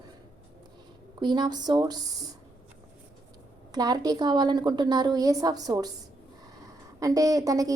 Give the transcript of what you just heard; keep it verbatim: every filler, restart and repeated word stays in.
Queen of Swords, clarity కావాలనుకుంటున్నారు. Ace of swords అంటే తనకి.